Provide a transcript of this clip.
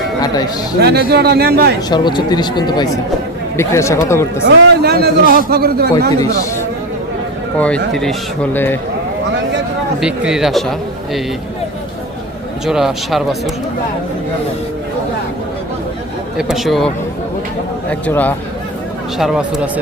28। সর্বোচ্চ 30 পর্যন্ত পাইছে। বিক্রি আশা কত করতেছে? 35। 35 হলে বিক্রির আশা এই জোড়া সার বাছুর। এপাশেও এক জোড়া সার বাছুর আছে।